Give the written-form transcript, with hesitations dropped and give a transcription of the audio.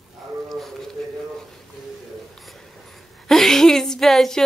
I don't know, but if they don't, Are you special?